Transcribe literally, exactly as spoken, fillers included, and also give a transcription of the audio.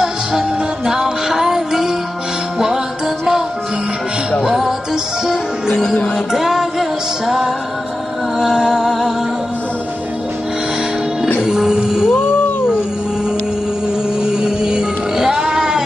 深的脑海里，我的梦里，我的心里，我的歌声里。